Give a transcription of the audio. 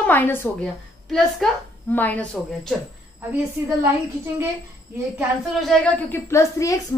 Minus हो गया, plus का माइनस हो गया। चलो अब ये सीधा लाइन खींचेंगे, ये कैंसिल हो जाएगा क्योंकि प्लस 3x।